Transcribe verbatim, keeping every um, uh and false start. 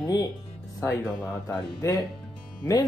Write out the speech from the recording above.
にサイドのあたりで目。